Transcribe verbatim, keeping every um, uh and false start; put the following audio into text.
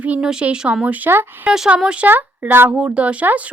বিভিন্ন সেই সমস্যা সমস্যা রাহুর দশা।